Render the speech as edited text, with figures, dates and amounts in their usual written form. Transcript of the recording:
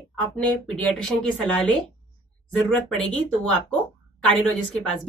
अपने पीडियाट्रिशियन की सलाह लें, जरूरत पड़ेगी तो वो आपको कार्डियोलॉजिस्ट के पास भी।